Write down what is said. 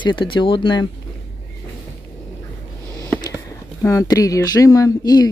Светодиодная. Три режима. И